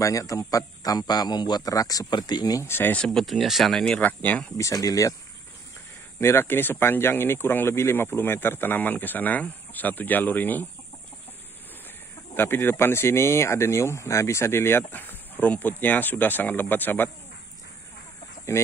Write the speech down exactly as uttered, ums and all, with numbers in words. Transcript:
Banyak tempat tanpa membuat rak seperti ini. Saya sebetulnya sana ini raknya bisa dilihat. Ini rak ini sepanjang ini kurang lebih lima puluh meter tanaman ke sana, satu jalur ini. Tapi di depan sini adenium. Nah, bisa dilihat rumputnya sudah sangat lebat sahabat. Ini.